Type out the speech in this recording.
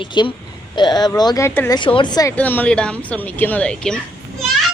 വ്ളോഗായിട്ടല്ല, ഷോർട്സായിട്ട് നമ്മൾ ഇടാൻ ശ്രമിക്കുന്നതായിരിക്കും.